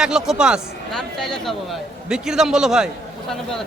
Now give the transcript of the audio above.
1 লক্ষ 5। দাম চাইলে খাবো ভাই। বিক্রির দাম বলো ভাই। 95,000।